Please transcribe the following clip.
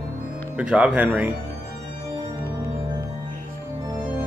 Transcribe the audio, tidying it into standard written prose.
Good job, Henry.